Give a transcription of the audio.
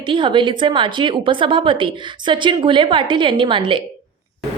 हवेलीचे माजी उपसभापती सचिन घुले पाटील यांनी मानले.